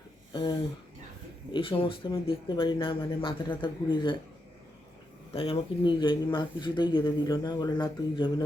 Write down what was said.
এই সমস্ত আমি দেখতে পারি না, মানে মাথা টাথা ঘুরে যায়, তাই আমাকে নিয়ে যায়নি। মা কিছুতেই যেতে দিল না, বলে না তুই যাবি না।